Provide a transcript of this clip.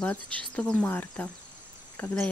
26 марта, когда я